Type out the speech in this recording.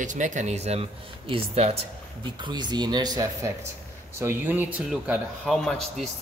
Mechanism is that decrease the inertia effect. So you need to look at how much distance.